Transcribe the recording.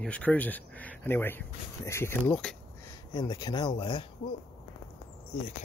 Cruises. Anyway, if you can look in the canal there, you can.